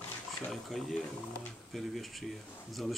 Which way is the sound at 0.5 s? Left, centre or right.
Centre.